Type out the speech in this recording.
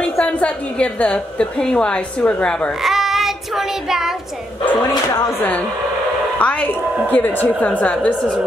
How many thumbs up do you give the Pennywise sewer grabber? 20,000. 20,000. I give it 2 thumbs up. This is